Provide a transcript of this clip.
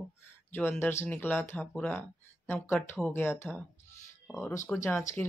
जो अंदर से निकला था पूरा एकदम कट हो गया था। और उसको जांच के।